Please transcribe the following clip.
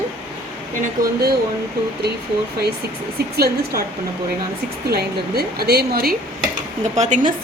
எனக்கு வந்து 1 2 3 4 5 6, சிக்ஸ்லேருந்து ஸ்டார்ட் பண்ண போகிறேன் நான், சிக்ஸ்த் லைன்லேருந்து. அதே மாதிரி இங்கே பார்த்தீங்கன்னா.